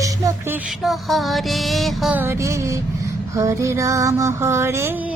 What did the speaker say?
Krishna Krishna Hare Hare, Hare Ram Hare.